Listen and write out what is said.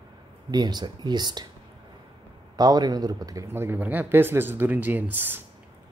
D answer east. தாவரவியல் ஒரு 10 கேள்வி. முதல் கேள்வி பாருங்கள், பேசிலஸ் துரிஞ்சியன்ஸ்.